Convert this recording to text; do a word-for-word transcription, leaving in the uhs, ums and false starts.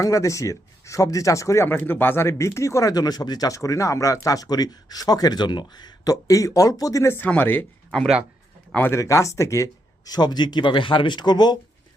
বাংলাদেশের সবজি চাষ করি। আমরা কিন্তু বাজারে বিক্রি করার জন্য সবজি চাষ করি না, আমরা চাষ করি শখের জন্য। তো এই অল্প দিনের সামারে আমরা আমাদের গাছ থেকে সবজি কিভাবে হারভেস্ট করব।